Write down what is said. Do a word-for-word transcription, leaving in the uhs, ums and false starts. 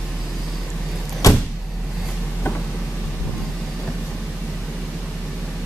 (no speech)